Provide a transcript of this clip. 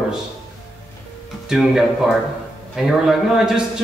Doing that part. And you were like, no, I just